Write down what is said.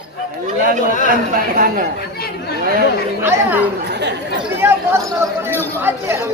எல்லாரும் உட்காந்து பார்க்கறாங்க.